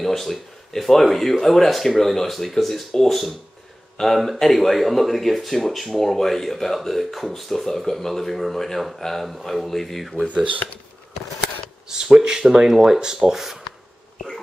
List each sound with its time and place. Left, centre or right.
0.0 s speech: centre
10.2 s speech: right
11.9 s speech: centre
14.1 s insect: centre